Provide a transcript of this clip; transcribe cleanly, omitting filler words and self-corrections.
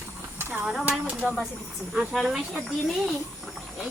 আমারও মায়ের মধ্যে দম বাসি দিচ্ছি। আষাঢ় মাসের দিনে।